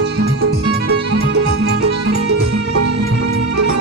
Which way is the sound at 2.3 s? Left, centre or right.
Right.